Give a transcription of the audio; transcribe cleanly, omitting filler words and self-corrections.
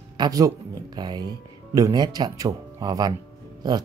Áp dụng những cái đường nét chạm trổ hoa văn rất là.